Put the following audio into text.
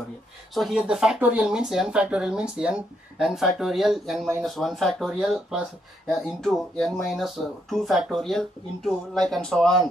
So here the factorial means n factorial means n factorial n minus 1 factorial plus into n minus 2 factorial into like and so on.